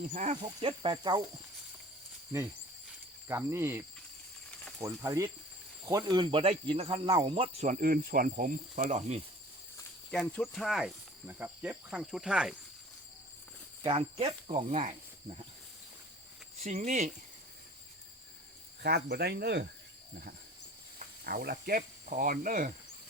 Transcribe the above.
ห้า หก เจ็ด แปด เก้า นี่ กำนี้ผลผลิต คนอื่นบ่ได้กิ๋นนะครับ เน่าหมด ส่วนอื่น ส่วนผม พอหลอดนี่ แก่นสุดท้ายนะครับ เก็บครั้งสุดท้าย ก๋านเก็บก็ง่ายนะฮะ สิ่งนี้ขาดบ่ได้เน่อนะฮะ เอาละเก็บผ่อเน่อ